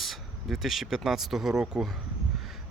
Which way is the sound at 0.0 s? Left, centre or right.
Centre.